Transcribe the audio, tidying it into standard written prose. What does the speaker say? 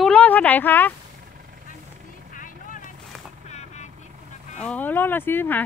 โลเท่าไหร่คะ อ๋อ โลละ 45